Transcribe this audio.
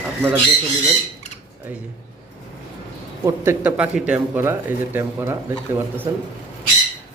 আপনারা দেখে নেবেন। এই যে প্রত্যেকটা পাখি ট্যাম করা, এই যে ট্যাম করা দেখতে পারতেছেন।